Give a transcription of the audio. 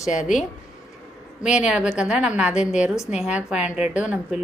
ರೀ. ಮೇನ್ ಹೇಳ್ಬೇಕಂದ್ರೆ ನಮ್ಮ ನಾದಿಂದೇರು ಸ್ನೇಹಾಗ 500, ನಮ್ಮ ಪಿಲ್ಲು.